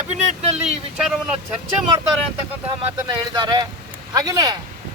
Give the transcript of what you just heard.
ಕ್ಯಾಬಿನೆಟ್ನಲ್ಲಿ ಈ ವಿಚಾರವನ್ನು ಚರ್ಚೆ ಮಾಡ್ತಾರೆ ಅಂತಕ್ಕಂತಹ ಮಾತನ್ನು ಹೇಳಿದ್ದಾರೆ. ಹಾಗೆಯೇ.